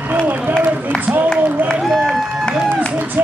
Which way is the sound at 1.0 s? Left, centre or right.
Right.